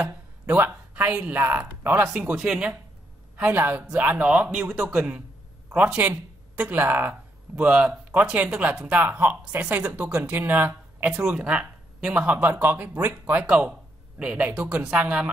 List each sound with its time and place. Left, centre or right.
0.0 s speech: right
2.0 s speech: centre